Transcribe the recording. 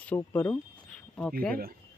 Super, okay.